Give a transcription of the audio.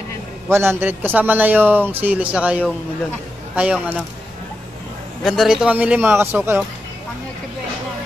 100. Kasama na yung sili saka yung melon. Ay, yung ano. Ganda rito mamili mga kasuke, oh. Pang Noche Buena.